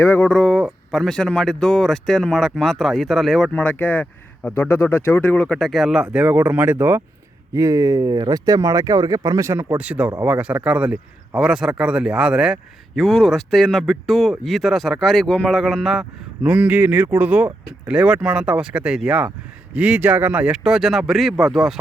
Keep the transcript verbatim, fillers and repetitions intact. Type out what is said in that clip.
ದೇವೇಗೌಡರು ಪರ್ಮಿಷನ್ ಮಾಡಿದ್ದು ರಸ್ತೆಯನ್ನು ಮಾಡೋಕ್ಕೆ ಮಾತ್ರ. ಈ ಥರ ಲೇಔಟ್ ಮಾಡೋಕ್ಕೆ, ದೊಡ್ಡ ದೊಡ್ಡ ಚೌಟ್ರಿಗಳು ಕಟ್ಟೋಕ್ಕೆ ಅಲ್ಲ ದೇವೇಗೌಡರು ಮಾಡಿದ್ದು. ಈ ರಸ್ತೆ ಮಾಡೋಕ್ಕೆ ಅವ್ರಿಗೆ ಪರ್ಮಿಷನ್ ಕೊಡಿಸಿದ್ದವರು ಅವಾಗ ಸರ್ಕಾರದಲ್ಲಿ, ಅವರ ಸರ್ಕಾರದಲ್ಲಿ. ಆದರೆ ಇವರು ರಸ್ತೆಯನ್ನು ಬಿಟ್ಟು ಈ ಥರ ಸರ್ಕಾರಿ ಗೋಮಾಳಗಳನ್ನು ನುಂಗಿ ನೀರು ಕುಡಿದು ಲೇಔಟ್ ಮಾಡೋಂಥ ಅವಶ್ಯಕತೆ ಇದೆಯಾ? ಈ ಜಾಗನ ಎಷ್ಟೋ ಜನ ಬರೀ ಬ.